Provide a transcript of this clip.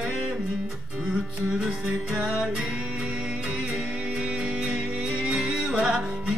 に映る世界は。